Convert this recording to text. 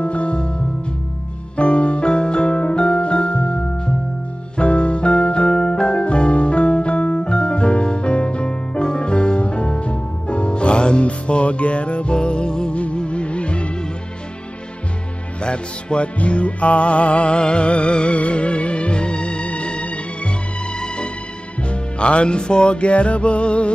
Unforgettable, that's what you are. Unforgettable.